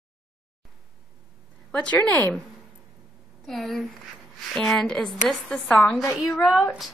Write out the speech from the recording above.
What's your name? Dan. And is this the song that you wrote?